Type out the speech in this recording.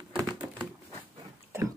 Так.